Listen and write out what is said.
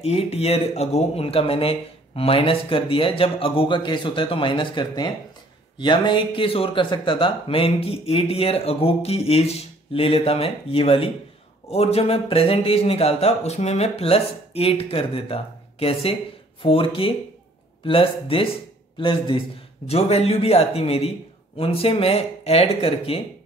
8 year ago उनका मैंने minus कर दिया है। जब अगो का केस होता है तो माइनस करते हैं। या मैं एक केस और कर सकता था, मैं इनकी 8 ईयर अगो की एज ले लेता मैं ये वाली, और जो मैं प्रेजेंट एज निकालता उसमें मैं प्लस 8 कर देता। कैसे? 4K plus this plus this, जो वैल्यू भी आती मेरी उनसे मैं ऐड करके।